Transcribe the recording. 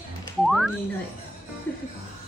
意外にない。